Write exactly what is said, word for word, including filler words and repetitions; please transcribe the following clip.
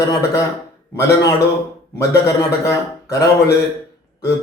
Karnataka, Malenadu, Madhya Karnataka, Karavali.